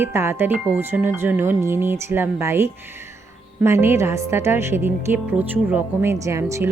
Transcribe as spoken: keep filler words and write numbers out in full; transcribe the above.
তাড়াতাড়ি পৌঁছানোর জন্য নিয়ে নিয়েছিলাম বাইক। মানে রাস্তাটা সেদিনকে প্রচুর রকমের জ্যাম ছিল।